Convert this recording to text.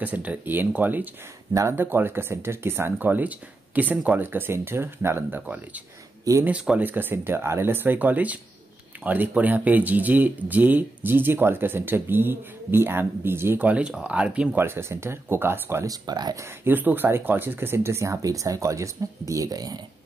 का centre AN college, Nalanda college का centre किसान कॉलेज, किशन कॉलेज का centre Nalanda college, ANS college का centre RLSY college, और देख पा रहे यहाँ पे GJ college का centre BMBJ college और RPM college का सेंटर कोकास कॉलेज पड़ा है। ये दोस्तों सारे कॉलेजेस के सेंटर्स यहाँ पे सारे कॉलेजेस में दिए गए हैं।